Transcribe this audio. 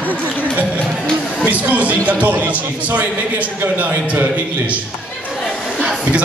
Mi scusi, cattolici. Sorry, maybe I should go now into English. Because